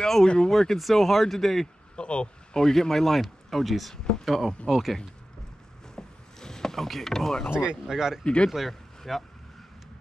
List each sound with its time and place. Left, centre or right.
0.0 s a sound: centre
0.5 s speech: centre
2.0 s a sound: left
2.6 s speech: centre
3.9 s speech: centre
4.3 s speech: centre
5.9 s mechanisms: centre
7.9 s speech: centre
8.2 s speech: left
8.5 s speech: centre